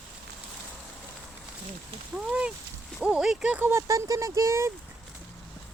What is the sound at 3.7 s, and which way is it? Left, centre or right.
Speech, right.